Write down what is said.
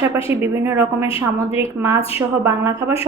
পাশাপাশি বিভিন্ন রকমের সামুদ্রিক মাছ সহ বাংলা খাবার।